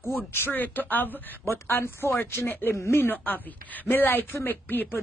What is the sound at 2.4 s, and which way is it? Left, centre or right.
Speech, left.